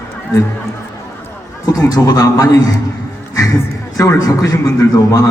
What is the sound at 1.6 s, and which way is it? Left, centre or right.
A man's voice, left.